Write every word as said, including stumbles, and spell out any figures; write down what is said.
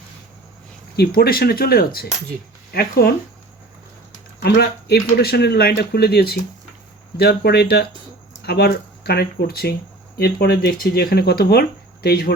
কি প্রোটেকশনে চলে যাচ্ছে। জি। এখন আমরা এই প্রোটেকশনের লাইনটা খুলে দিয়েছি, দেওয়ার পরে এটা আবার কানেক্ট করছি। এরপরে দেখছি যে এখানে কত ভোল্ট, তেইশ ভোল্ট।